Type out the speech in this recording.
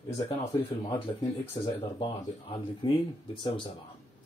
إذا كان عطيلي في المعادلة 2 x زائد 4 على 2 بتساوي 7.